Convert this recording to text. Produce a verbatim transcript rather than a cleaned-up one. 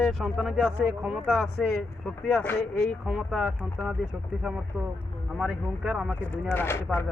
সন্তানাদি আছে, ক্ষমতা আছে, শক্তি আছে, এই ক্ষমতা, সন্তানাদি, শক্তি, সামর্থ্য, আমার এই হুঙ্কার আমাকে দুনিয়া রাখতে পারবে।